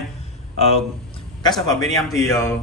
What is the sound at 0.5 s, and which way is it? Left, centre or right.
A man's voice, centre.